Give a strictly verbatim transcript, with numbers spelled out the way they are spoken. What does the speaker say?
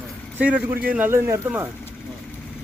Cigarette குடிக்கிறது நல்லதுன்னு அர்த்தமா?